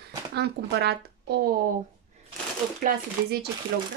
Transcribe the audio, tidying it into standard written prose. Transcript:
Am cumpărat o plasă de 10 kg.